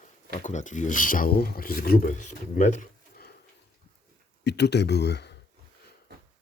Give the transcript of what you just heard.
Akurat wjeżdżało, a to jest grube, z metr. I tutaj były.